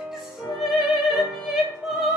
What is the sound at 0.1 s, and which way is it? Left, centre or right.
Opera, centre.